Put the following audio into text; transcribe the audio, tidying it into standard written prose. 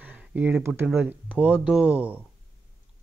ఈడి పుట్టినరోజు పోదు.